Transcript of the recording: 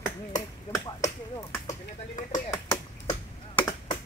Ni gempak sikit tu. Kena tali elektrik ke?